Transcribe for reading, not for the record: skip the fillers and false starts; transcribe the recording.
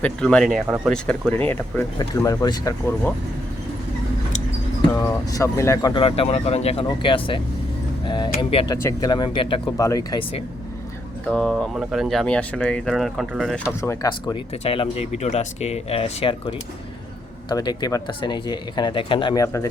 Petrol মারিনি, এখনও পরিষ্কার করিনি, এটা পেট্রোল মারি পরিষ্কার করব। তো সব মিলায় কন্ট্রোলারটা মনে করেন যে এখন ওকে আছে। এম্পিয়ারটা চেক দিলাম, এম্পিয়ারটা খুব ভালোই খাইছে। তো মনে করেন যে আমি আসলে এই ধরনের কন্ট্রোলারে সবসময় কাজ করি, তো চাইলাম যে এই ভিডিওটা আজকে শেয়ার করি। তবে দেখতেই পারতেছেন এই যে এখানে দেখেন, আমি আপনাদের।